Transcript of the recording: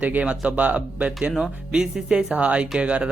ಹುದ್ದೆಗೆ ಮತ್ತೊಬ್ಬ ಅಭ್ಯರ್ಥಿಯನ್ನು ಬಿಸಿಸಿಐ ಸಹ ಆಯ್ಕೆಗಾರರ.